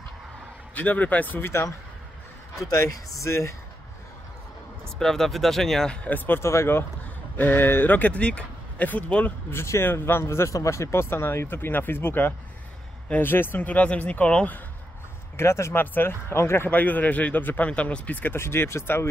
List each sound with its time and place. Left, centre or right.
0.7 s speech: left
3.2 s speech: left
4.9 s speech: centre
6.0 s speech: left
6.4 s speech: left
7.3 s speech: left
9.5 s speech: left; by 14.6 s centre
15.3 s speech: left
15.8 s speech: left
16.7 s speech: left